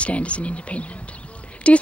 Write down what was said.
Stand as an independent. Do you